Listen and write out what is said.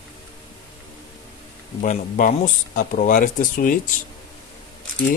Bueno, vamos a probar este switch y